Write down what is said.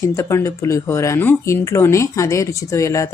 చింతపండు పులిహోరను ఇంట్లోనే అదే రుచితో ఎలా